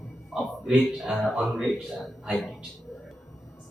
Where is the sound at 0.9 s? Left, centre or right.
Centre.